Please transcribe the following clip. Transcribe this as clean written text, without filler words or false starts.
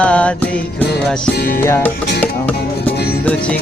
দেখো আসিয়া, আমার বন্ধু।